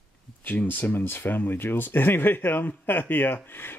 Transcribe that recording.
Gene Simmons Family Jewels. Anyway, yeah.